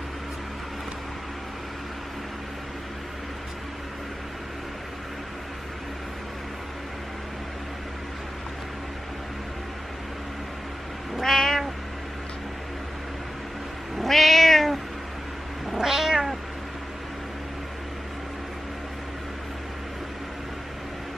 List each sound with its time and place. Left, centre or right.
11.2 s cat: centre
14.0 s cat: centre
15.8 s cat: centre